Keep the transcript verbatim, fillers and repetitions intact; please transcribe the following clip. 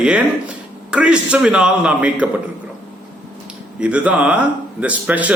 ஏன்? கிறிஸ்துவினால் நாம் மீட்கப்பட்டிருக்கிறோம். இதுதான் இந்த ஸ்பெஷல்.